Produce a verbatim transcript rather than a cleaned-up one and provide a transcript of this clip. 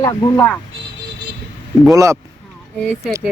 গোলাপ। গোলাপ। হ্যাঁ, এই।